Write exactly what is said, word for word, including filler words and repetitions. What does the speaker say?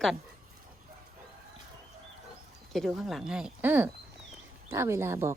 ก่อน จะดูข้างหลังให้ เออ ถ้าเวลาบอก